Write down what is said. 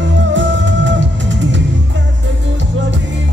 Y mi casa con su abrigo.